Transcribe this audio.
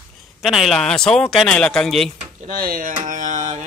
Cái này là số, cái này là cần gì? Cái này.